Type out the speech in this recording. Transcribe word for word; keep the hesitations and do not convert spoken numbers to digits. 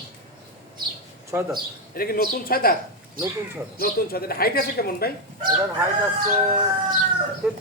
ছয় দাঁত। এটা কি নতুন ছয় দাঁত? নতুন ছয় দাঁত। নতুন ছয় দাঁত। হাইট আছে কেমন ভাই? এটার হাইট আছে।